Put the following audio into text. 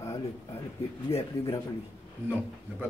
Lui est plus grand que lui. Non, n'est pas.